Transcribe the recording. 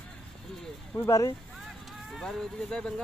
ওই বাড়ি। বাড়ি ওইদিকে যাইবেন।